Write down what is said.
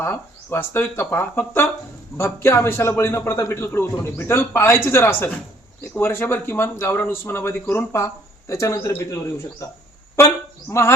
पहा, वास्तविकता पहा. फक्त भपक्या आमिषाला बळी न पडता बिटलकडे उतरू नये. बिटल पाळायची जर असेल, एक वर्षभर किमान गावरान उस्मानाबादी करून पहा, त्याच्यानंतर बिटलवर येऊ शकता. पण महा.